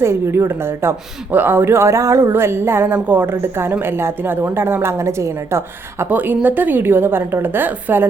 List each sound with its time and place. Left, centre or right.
0.0 s speech: right
6.1 s a woman's voice: right